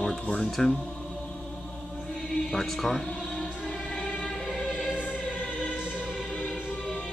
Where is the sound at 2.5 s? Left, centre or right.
Centre.